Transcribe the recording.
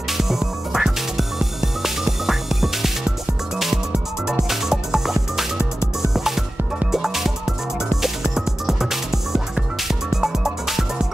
(no speech)